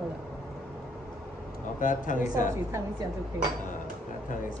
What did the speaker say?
了。好，给它烫一下。烧水烫一下就可以了。啊，给它烫一下。